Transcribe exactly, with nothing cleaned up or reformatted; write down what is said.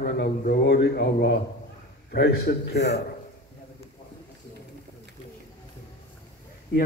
Of devotee of uh, patient care. Y